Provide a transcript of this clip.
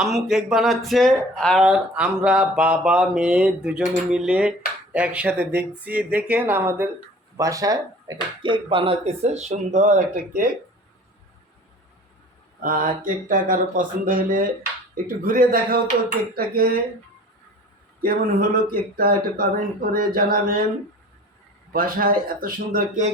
আম্মু কেক বানাচ্ছে আর আমরা বাবা মেয়ে দুজনে মিলে একসাথে দেখছি। দেখেন আমাদের বাসায় একটা কেক বানাতেছে, সুন্দর একটা কেক। কেকটা কারো পছন্দ হলে একটু ঘুরে দেখাও তো কেকটাকে, কেমন হলো কেকটা একটু কমেন্ট করে জানাবেন। বাসায় এত সুন্দর কেক।